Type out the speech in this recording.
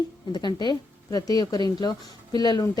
ఎందుకంటే ప్రతి ఒక్కరి ఇంట్లో పిల్లలు ఉంటే.